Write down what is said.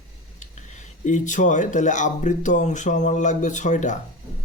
এই 6, তাহলে আবৃত অংশ আমার লাগবে 6টা।